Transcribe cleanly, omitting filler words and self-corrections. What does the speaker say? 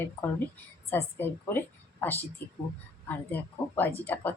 করনি, সাবস্ক্রাইব করে পাশে থেকো। আর দেখো বাজিটা কত।